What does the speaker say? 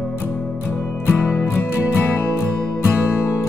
(no speech)